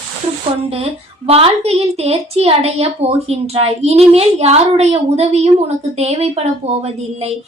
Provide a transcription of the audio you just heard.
கொண்டு வாழ்க்கையில் தேர்ச்சி அடைய போகின்றாய். இனிமேல் யாருடைய உதவியும் உனக்கு தேவைப்பட போவதில்லை.